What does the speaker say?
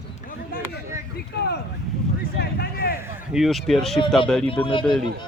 I już pierwsi w tabeli by my byli.